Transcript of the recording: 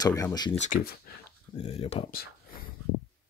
tell you how much you need to give your pups.